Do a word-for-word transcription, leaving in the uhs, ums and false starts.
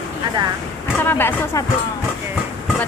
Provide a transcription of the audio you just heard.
Ada. Sama bakso satu. Oh, oke. Buat